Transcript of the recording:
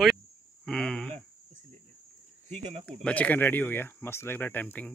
ठीक है, मैं बस चिकन रेडी हो गया, मस्त लग रहा है, टेम्पटिंग।